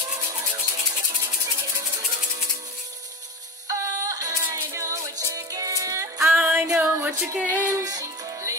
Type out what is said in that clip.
Oh, I know a chicken. I know a chicken.